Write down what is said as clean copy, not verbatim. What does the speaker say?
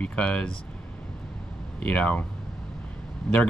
Because, you know, they're